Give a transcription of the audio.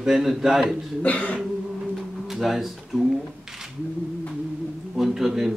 Benedeit seist du unter den